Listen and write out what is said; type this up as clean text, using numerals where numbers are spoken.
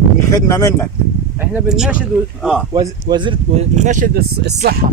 دي خدمة منك. إحنا بنناشد وزير، بنناشد الصحة.